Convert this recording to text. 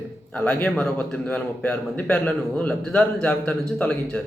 అలాగే మరో 18,036 మంది పేర్లను లబ్ధిదారుల జాబితా నుంచి తొలగించారు.